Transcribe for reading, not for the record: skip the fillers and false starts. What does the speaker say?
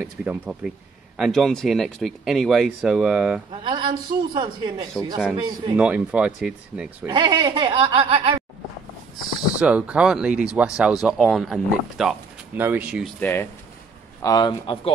It to be done properly. And John's here next week anyway, so... And Sultan's here next week. That's the main thing. Not invited next week. Hey, I... So currently these Wassels are on and nicked up. No issues there. I've got